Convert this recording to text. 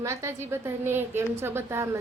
માતાજી બધાને, કેમ છો બધા?